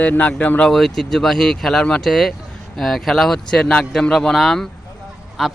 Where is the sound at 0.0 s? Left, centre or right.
Centre.